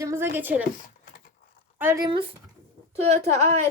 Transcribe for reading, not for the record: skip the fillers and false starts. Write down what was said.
Aracımıza geçelim. Aracımız Toyota.